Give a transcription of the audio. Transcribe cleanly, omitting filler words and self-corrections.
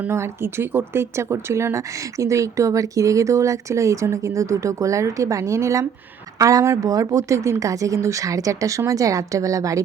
আর কিছুই করতে ইচ্ছা করছিল না, কিন্তু একটু আবার খিদে খিদেও লাগছিলো, এই জন্য কিন্তু দুটো গোলা রুটি বানিয়ে নিলাম। আর আমার বর প্রত্যেক দিন কাজে কিন্তু 4:30টার সময় যায়, রাত্রেবেলা বাড়ি।